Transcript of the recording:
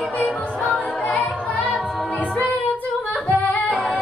People showing fake love to me, straight up to my face.